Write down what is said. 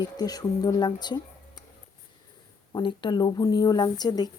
দেখতে সুন্দর লাগছে, অনেকটা লোভনীয় লাগছে দেখতে।